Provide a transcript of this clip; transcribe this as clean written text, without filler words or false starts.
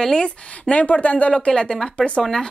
Feliz, no importando lo que las demás personas.